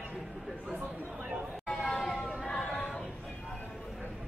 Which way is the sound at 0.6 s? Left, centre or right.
Right.